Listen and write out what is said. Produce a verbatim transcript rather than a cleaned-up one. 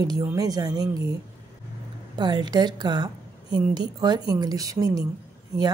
Video में जानेंगे पाल्टर का हिंदी और इंग्लिश मीनिंग या।